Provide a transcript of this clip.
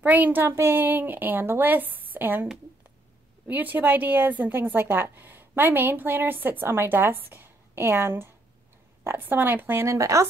Brain dumping and lists and YouTube ideas and things like that. My main planner sits on my desk, and that's the one I plan in, but I also